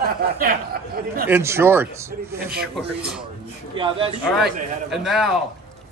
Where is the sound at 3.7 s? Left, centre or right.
Centre.